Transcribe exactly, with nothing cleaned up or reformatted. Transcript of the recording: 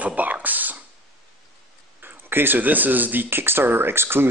A box. Okay, so this is the Kickstarter exclusive.